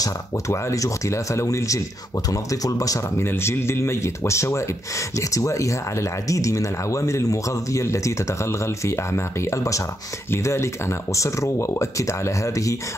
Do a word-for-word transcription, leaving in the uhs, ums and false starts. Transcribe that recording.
وتعالج اختلاف لون الجلد وتنظف البشرة من الجلد الميت والشوائب لاحتوائها على العديد من العوامل المغذية التي تتغلغل في أعماق البشرة. لذلك أنا أصر وأؤكد على هذه.